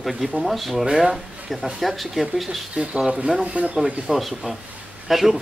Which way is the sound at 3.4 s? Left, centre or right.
Right.